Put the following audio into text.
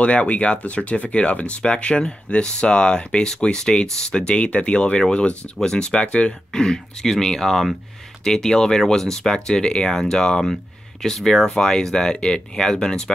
That we got the certificate of inspection. This basically states the date that the elevator was inspected. Excuse me, date the elevator was inspected, and just verifies that it has been inspected.